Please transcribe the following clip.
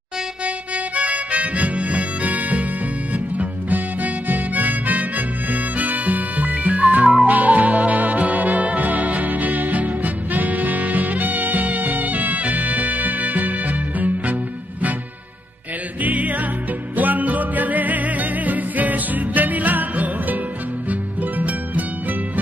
El día cuando te alejes de mi lado.